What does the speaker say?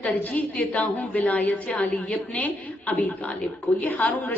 तरजीह देता हूँ विलायत अली इब्ने अबी तालिब को। ये हारून।